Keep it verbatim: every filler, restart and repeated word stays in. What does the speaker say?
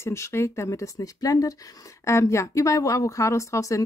Schräg, damit es nicht blendet. Ähm, ja, überall, wo Avocados drauf sind,